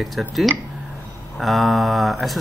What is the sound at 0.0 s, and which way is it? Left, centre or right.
Speech, centre.